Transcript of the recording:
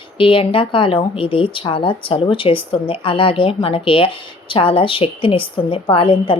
ఈ ఎండాకాలం ఇది చాలా చలువ చేస్తుంది. అలాగే మనకి చాలా శక్తినిస్తుంది. బాలింతలు.